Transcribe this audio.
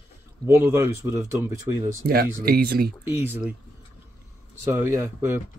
One of those would have done between us. Yeah, easily. Easily. So yeah, we're